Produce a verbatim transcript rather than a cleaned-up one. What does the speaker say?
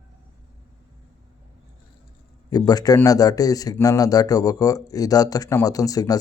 ಈ ಬಸ್ ಸ್ಟ್ಯಾಂಡ್ನ ದಾಟಿ, ಸಿಗ್ನಲ್ನ ದಾಟಿ ಹೋಗ್ಬೇಕು. ಇದಾದ ತಕ್ಷಣ ಮತ್ತೊಂದು ಸಿಗ್ನಲ್.